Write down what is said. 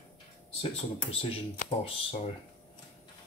Sits on a precision boss, so.